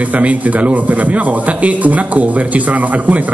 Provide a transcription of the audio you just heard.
Direttamente da loro per la prima volta, e una cover, ci saranno alcune.